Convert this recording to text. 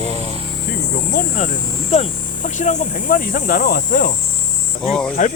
지금 몇 마리나 되는 거야? 일단 확실한 건 100마리 이상 날아왔어요. 이거.